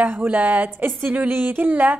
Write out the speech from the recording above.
الترهلات، السيلوليت، كلها.